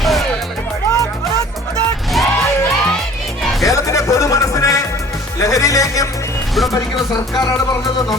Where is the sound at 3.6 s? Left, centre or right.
Left.